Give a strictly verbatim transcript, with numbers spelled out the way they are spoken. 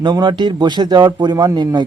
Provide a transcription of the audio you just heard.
নমুনাটির বসে যাওয়ার পরিমাণ নির্ণয়।